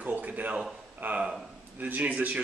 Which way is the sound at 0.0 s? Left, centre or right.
Right.